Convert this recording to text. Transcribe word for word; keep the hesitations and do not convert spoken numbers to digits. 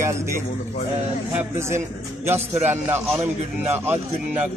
Gəldi. Təbrizin yas törəninə, anım gününə, ad gününə.